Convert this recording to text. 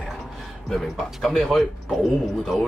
明唔明白？咁你可以保護到。